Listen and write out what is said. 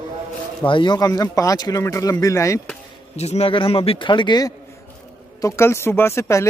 भाइयों कम से कम 5 किलोमीटर लंबी लाइन, जिसमें अगर हम अभी खड़ गए तो कल सुबह से पहले।